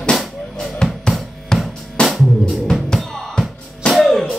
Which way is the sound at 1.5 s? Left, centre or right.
Centre.